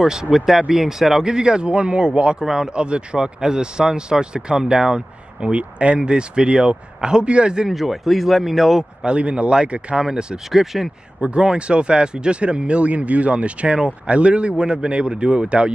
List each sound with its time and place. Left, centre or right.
0.0 s speech: centre
2.4 s speech: centre
2.7 s speech: right
7.7 s speech: centre
9.0 s speech: right
10.5 s speech: centre
11.1 s speech: centre